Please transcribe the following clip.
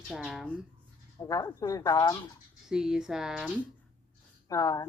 3 แล้วก็ 43 43